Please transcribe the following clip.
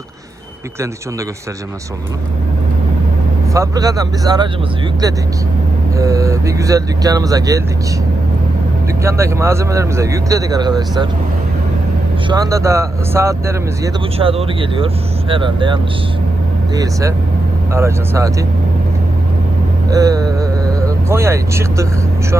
Yüklendikçe onu da göstereceğim nasıl olduğunu. Fabrikadan biz aracımızı yükledik. Bir güzel dükkanımıza geldik. Dükkandaki malzemelerimize yükledik arkadaşlar. Şu anda da saatlerimiz 7.30'a doğru geliyor. Herhalde yanlış değilse aracın saati. Konya'yı çıktık. Şu